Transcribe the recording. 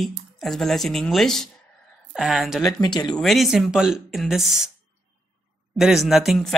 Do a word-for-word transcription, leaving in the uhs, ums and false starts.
As well as in English. And let me tell you, very simple in this, there is nothing.